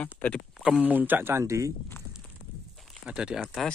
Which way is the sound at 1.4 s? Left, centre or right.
Right.